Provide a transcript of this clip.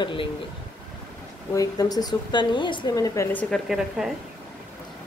कर लेंगे। वो एकदम से सूखता नहीं है, इसलिए मैंने पहले से करके रखा है।